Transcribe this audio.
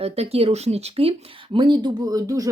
Такі рушнички. Мені дуже.